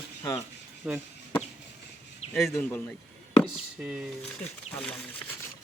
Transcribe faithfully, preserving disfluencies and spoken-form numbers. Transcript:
হ্যাঁ। দেন। এই দুন বল নাই। ইস, আল্লাহ।